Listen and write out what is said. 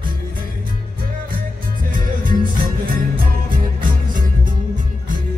Well, let me tell you something, all that glitters ain't gold.